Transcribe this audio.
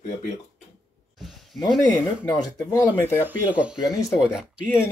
Ja pilkottu. No niin, nyt ne on sitten valmiita ja pilkottu ja niistä voi tehdä pieniä.